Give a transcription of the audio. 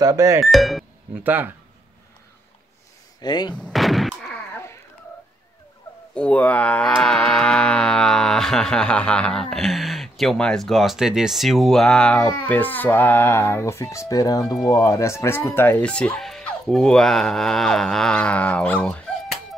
Tá aberto, não tá? Hein? Uau! Que eu mais gosto é desse uau, pessoal. Eu fico esperando horas pra escutar esse uau.